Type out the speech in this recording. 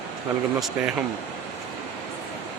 നൽകുന്ന സ്നേഹം.